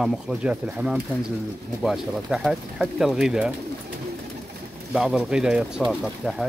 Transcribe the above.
مخرجات الحمام تنزل مباشرة تحت، حتى الغذاء، بعض الغذاء يتساقط تحت.